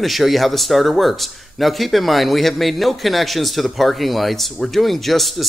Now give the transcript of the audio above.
To show you how the starter works. Now keep in mind, we have made no connections to the parking lights. We're doing just a